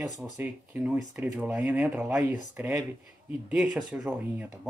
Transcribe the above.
Você que não inscreveu lá ainda, entra lá e escreve e deixa seu joinha, tá bom?